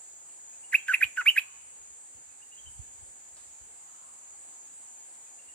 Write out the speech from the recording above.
(no speech)